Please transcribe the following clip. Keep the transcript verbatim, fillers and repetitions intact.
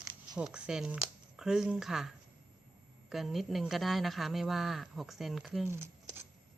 หกเซนครึ่งค่ะ เกินนิดนึงก็ได้นะคะ ไม่ว่า หกเซนครึ่ง